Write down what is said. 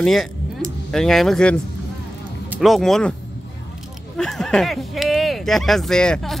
นี้เป็นไงเมื่อคืน โลกหมุน แก้เซ แก้เซ